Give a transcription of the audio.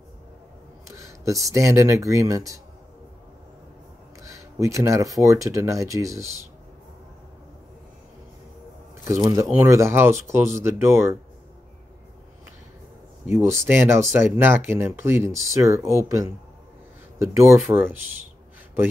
Let's stand in agreement. We cannot afford to deny Jesus. Because when the owner of the house closes the door, you will stand outside knocking and pleading, "Sir, open the door for us." But